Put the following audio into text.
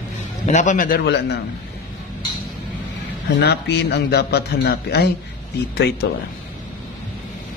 Manapa, mother, wala na. Hanapin ang dapat hanapin. Ay, dito ito.